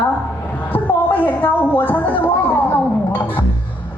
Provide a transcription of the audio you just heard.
ฉันมองไม่เห็นเงาหัวฉันเลยพ่อ เงาหัว